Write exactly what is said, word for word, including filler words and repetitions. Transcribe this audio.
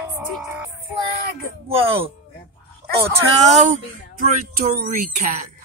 Flag. Wow. Hotel Puerto Rican.